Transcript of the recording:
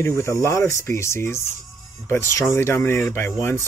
With a lot of species, but strongly dominated by one.